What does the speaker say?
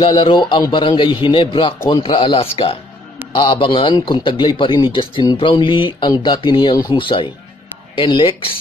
Lalaro ang Barangay Ginebra kontra Alaska. Aabangan kung taglay pa rin ni Justin Brownlee ang dati niyang husay. NLEX.